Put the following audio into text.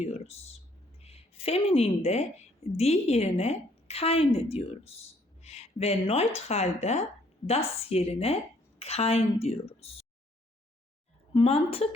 Diyoruz. Femininde die yerine keine diyoruz. Ve Neutral'de das yerine kein diyoruz. Mantık.